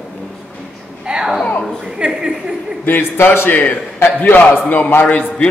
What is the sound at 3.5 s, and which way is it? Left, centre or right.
A man's voice, left.